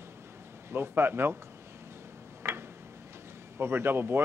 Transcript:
Low-fat milk over a double boil.